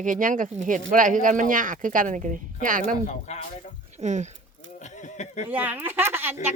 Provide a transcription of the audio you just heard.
เฮ็ดหยังก็เฮ็ดบ่ได้คือกันมันยากคือกันอันนี้ก็ดิยากนำ ขาวๆเลยเนาะ อืม อย่างอันจัก